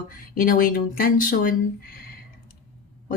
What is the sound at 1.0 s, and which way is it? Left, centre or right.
Speech, left.